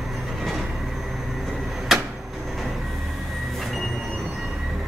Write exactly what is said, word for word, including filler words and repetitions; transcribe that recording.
(no speech)